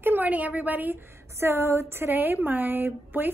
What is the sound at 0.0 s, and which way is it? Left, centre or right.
Speech, right.